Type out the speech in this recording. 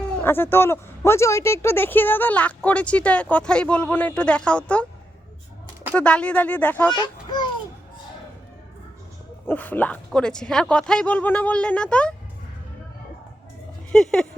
আচ্ছা তোলো, বলছি ওইটা একটু দেখিয়ে দাও তো, লাক করেছি এটা কথাই বলবো না, একটু দেখাও তো, একটু দাঁড়িয়ে দাঁড়িয়ে দেখাও তো। উফ, লাক করেছে, আর কথাই বলবো না বললে না তো।